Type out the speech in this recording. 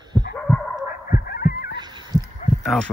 Alpha.